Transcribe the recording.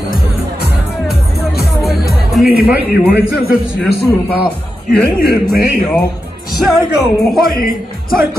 你们以为这样就结束了吗？远远没有。下一个，我们欢迎在。